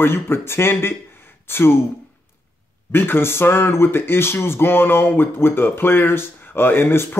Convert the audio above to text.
Where you pretended to be concerned with the issues going on with the players in this